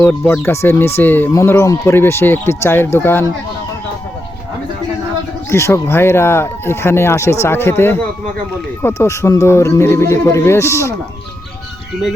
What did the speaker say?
বটগাছের নিচে মনোরম পরিবেশে একটি চায়ের দোকান। কৃষক ভাইয়েরা এখানে আসে চা খেতে। কত সুন্দর নিরিবিলি পরিবেশ।